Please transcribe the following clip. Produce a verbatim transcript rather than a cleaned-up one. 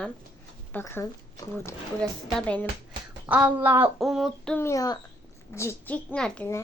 Bakın burada, burası da benim. Allah, unuttum ya. Cikcik nerede ne?